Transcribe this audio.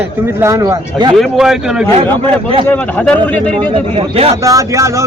तुम्हीच लहान व्हा. घे बुवा, ऐक ना, घे. 1000 उरले तरी देतो की. आता द्या.